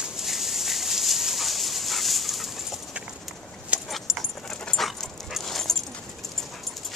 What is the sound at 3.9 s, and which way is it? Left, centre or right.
Dog, centre.